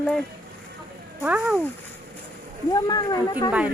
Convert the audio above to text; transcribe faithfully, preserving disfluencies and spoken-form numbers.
เลย ว้าว เยอะมากเลยนะคะ กินใบ